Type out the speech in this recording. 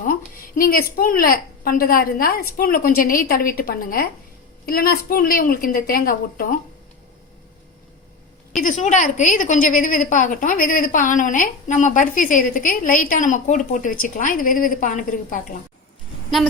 நீங்கள் ஸ்பூனில் பண்ணுறதா இருந்தால் ஸ்பூனில் கொஞ்சம் நெய் தடவிட்டு பண்ணுங்கள். இல்லைன்னா ஸ்பூன்லேயே உங்களுக்கு இந்த தேங்காய் ஒட்டும். இது சூடாக இருக்குது. இது கொஞ்சம் வெது வெதுப்பாக ஆகட்டும். வெது வெதுப்பாக ஆனோடனே நம்ம பர்ஃபி செய்கிறதுக்கு லைட்டாக நம்ம கோடு போட்டு வச்சுக்கலாம். இது வெது வெதுப்பாக ஆன பிறகு பார்க்கலாம். நம்ம.